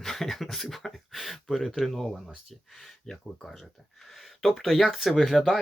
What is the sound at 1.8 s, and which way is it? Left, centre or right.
Speech, centre.